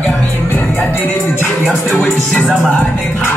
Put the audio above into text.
Got me a million, I did it legitly. I'm still with the shits, I'm a hot nigga.